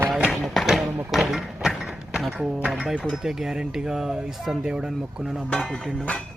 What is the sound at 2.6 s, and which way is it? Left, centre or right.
Speech, centre.